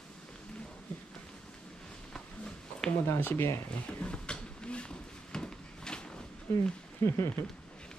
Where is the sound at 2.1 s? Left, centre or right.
Left.